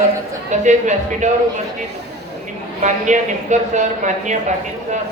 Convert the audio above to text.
तसेच व्यासपीठावर उपस्थित माननीय निमकर सर, माननीय पाटील सर.